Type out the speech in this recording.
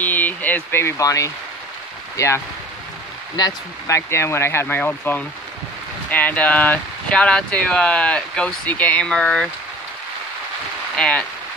Is Baby Bonnie. Yeah. That's back then when I had my old phone. And shout out to Ghosty Gamer and